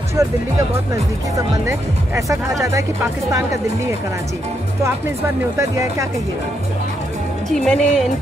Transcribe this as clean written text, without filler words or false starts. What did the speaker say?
और दिल्ली का बहुत नज़दीकी संबंध है। ऐसा कहा जाता है कि पाकिस्तान का दिल्ली है कराची, तो आपने इस बार न्योता दिया है, क्या कहिएगा? जी, मैंने।